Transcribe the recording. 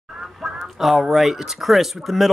All right, it's Chris with the Middle.